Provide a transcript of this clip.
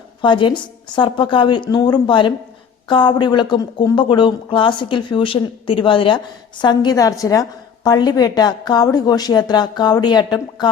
ഭജൻസ്, സർപ്പക്കാവിൽ നൂറും പാലും, കാവടി വിളക്കും കുംഭകുടവും, ക്ലാസിക്കൽ ഫ്യൂഷൻ തിരുവാതിര, സംഗീതാർച്ചന, പള്ളിപേട്ട, കാവടി ഘോഷയാത്ര, കാവടിയാട്ടം,